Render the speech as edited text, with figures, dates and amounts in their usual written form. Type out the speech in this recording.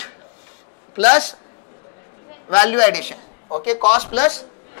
Plus value addition. Okay, cost plus.